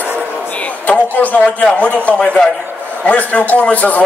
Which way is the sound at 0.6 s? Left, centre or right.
Left.